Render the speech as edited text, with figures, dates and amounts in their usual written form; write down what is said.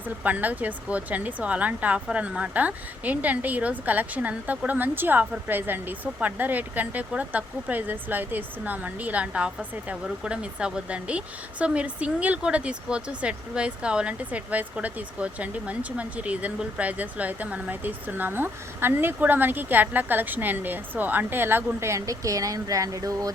అసలు పండగ చేసుకోవచ్చండి. సో అలాంటి ఆఫర్ అనమాట. ఏంటంటే ఈరోజు కలెక్షన్ అంతా కూడా మంచి ఆఫర్ ప్రైస్ అండి. సో పడ్డ రేట్ కంటే కూడా తక్కువ ప్రైజెస్లో అయితే ఇస్తున్నామండి. ఇలాంటి ఆఫర్స్ అయితే ఎవరు కూడా మిస్ అవ్వద్దండి. సో మీరు సింగిల్ కూడా తీసుకోవచ్చు, సెట్ వైజ్ కావాలంటే సెట్ వైజ్ కూడా తీసుకోవచ్చు అండి. మంచి మంచి రీజనబుల్ ప్రైజెస్లో అయితే మనమైతే ఇస్తున్నాము. అన్నీ కూడా మనకి క్యాట్లాగ్ కలెక్షన్ అండి. సో అంటే ఎలాగుంటాయంటే K9 branded.